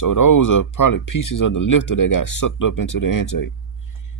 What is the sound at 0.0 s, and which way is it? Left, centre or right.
Speech, left.